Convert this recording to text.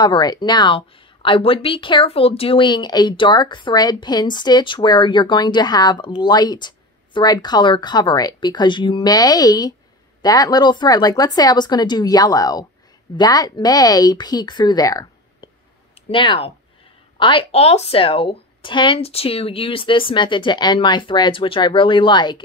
Cover it. Now, I would be careful doing a dark thread pin stitch where you're going to have light thread color cover it, because you may, that little thread, like let's say I was going to do yellow, that may peek through there. Now, I also tend to use this method to end my threads, which I really like.